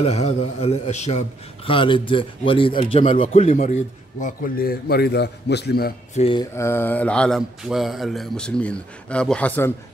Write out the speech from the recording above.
هذا الشاب خالد وليد الجمل وكل مريض وكل مريضة مسلمة في العالم والمسلمين. أبو حسن.